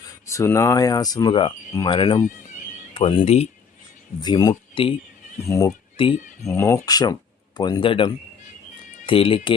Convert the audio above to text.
సునాయాసముగా మరణం పొంది విముక్తి, ముక్తి, మోక్షం పొందడం తేలికే.